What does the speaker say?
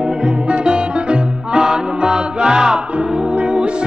Αν μ' αγαπούσες.